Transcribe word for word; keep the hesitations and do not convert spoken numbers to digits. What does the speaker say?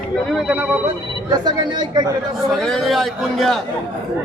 निवेदनाबाबत त्या सगळ्यांनी ऐकायचं. सगळ्यांनी ऐकून घ्या.